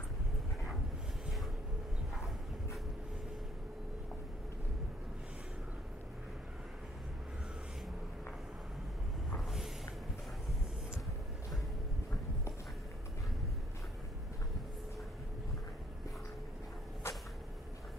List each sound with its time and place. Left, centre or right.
17.0 s vehicle: left